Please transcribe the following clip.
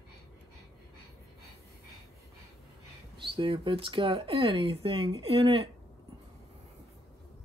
See if it's got anything in it.